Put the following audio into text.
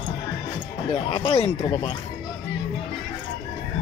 Vea, va para adentro, papá.